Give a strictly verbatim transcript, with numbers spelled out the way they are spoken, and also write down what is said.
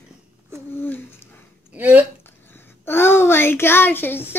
Yeah. Oh my gosh, it's